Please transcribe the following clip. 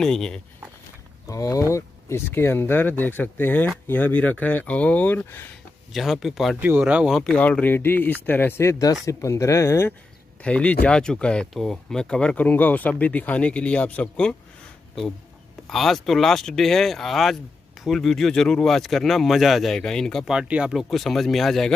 नहीं है। और इसके अंदर देख सकते हैं यह भी रखा है। और जहाँ पे पार्टी हो रहा है वहाँ पे ऑलरेडी इस तरह से 10 से 15 थैली जा चुका है। तो मैं कवर करूँगा वो सब भी दिखाने के लिए आप सबको। तो आज तो लास्ट डे है, आज फुल वीडियो ज़रूर वॉच करना, मज़ा आ जाएगा। इनका पार्टी आप लोग को समझ में आ जाएगा।